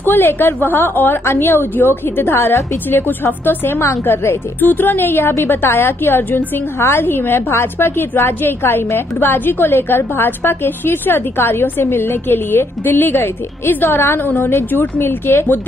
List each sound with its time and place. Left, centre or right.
0.0 s a woman's voice: left
4.6 s a woman's voice: left
13.8 s a woman's voice: left